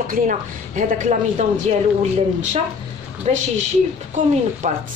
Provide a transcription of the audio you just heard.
لينا هذاك l'amidon ديالو ولا النشا باش يجي comme une pâte.